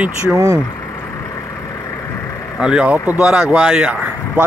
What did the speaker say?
21. Ali, ó, Alto do Araguaia.